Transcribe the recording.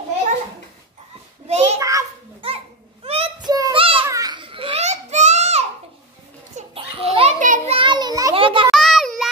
Vete. Vete, dale like.